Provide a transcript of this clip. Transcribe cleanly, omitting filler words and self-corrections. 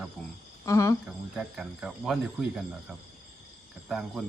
ครับผม อือฮะ ก็รู้จักกันก็บ่ทันได้คุยกันดอกครับก็ต่างคน